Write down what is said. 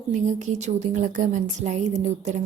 നിങ്ങൾക്ക് ഈ ചോദ്യങ്ങളൊക്കെ മനസ്സിലായി, ഇതിന്റെ ഉത്തരം.